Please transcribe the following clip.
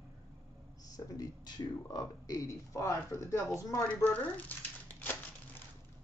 72 of 85 for the Devils, Marty Brodeur.